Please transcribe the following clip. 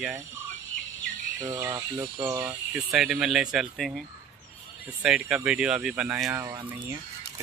है। तो आप लोग को इस साइड में ले चलते हैं। इस साइड का वीडियो अभी बनाया हुआ नहीं है।